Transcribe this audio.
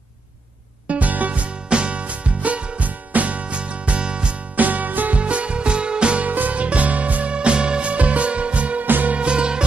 (no speech)